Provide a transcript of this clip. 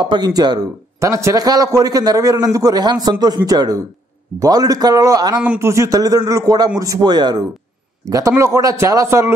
అప్పగించారు. తన చిరకాల కోరిక నెరవేరినందుకు రెహాన్ సంతోషించాడు. బాలుడి కళ్ళలో ఆనందం చూసి తల్లిదండ్రులు కూడా మురిసిపోయారు. గతంలో కూడా చాలాసార్లు